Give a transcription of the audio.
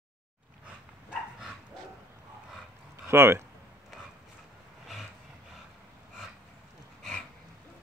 Suave.